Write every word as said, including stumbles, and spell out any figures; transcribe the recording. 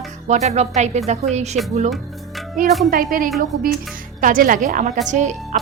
Water drop টাইপের দেখো এই শেপগুলো, এইরকম টাইপের এগুলো খুবই কাজে লাগে আমার কাছে।